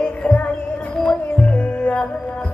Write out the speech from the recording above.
ใครช่วยเหลือ